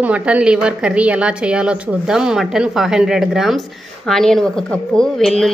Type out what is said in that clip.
Mutton liver curry ఎలా చేయాలో చూద్దాం. Mutton 500 grams, onion 1 cup, వెల్లుల్లి.